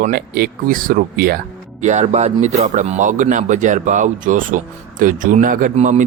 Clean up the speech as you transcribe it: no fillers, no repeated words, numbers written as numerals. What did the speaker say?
ને 21 રૂપિયા. ત્યારબાદ મિત્રો, આપણે મગના બજાર ભાવ જોશું તો જૂનાગઢમાં.